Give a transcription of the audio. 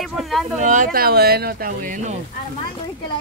No, está bueno, está bueno. Armando, es que la